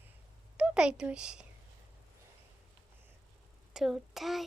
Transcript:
Tutaj, Tusi. Tutaj.